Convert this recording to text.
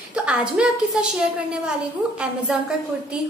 तो आज मैं आपके साथ शेयर करने वाली हूँ अमेज़न का कुर्ती।